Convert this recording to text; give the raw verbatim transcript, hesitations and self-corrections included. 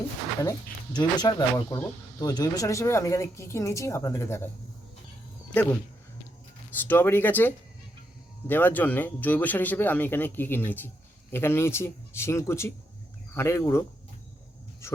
এখানে জৈব সার ব্যবহার করব। তো জৈব সার হিসেবে আমি এখানে কী কী নিয়েছি আপনাদেরকে দেখাই। দেখুন, স্ট্রবেরি গাছে দেওয়ার জন্যে জৈব সার হিসেবে আমি এখানে কী কী নিয়েছি। এখানে নিয়েছি শিংকুচি, হাড়ের গুঁড়ো।